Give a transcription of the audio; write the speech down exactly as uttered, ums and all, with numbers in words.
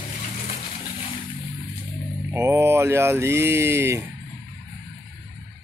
Olha ali.